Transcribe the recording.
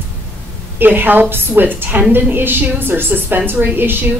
It helps with tendon issues or suspensory issues.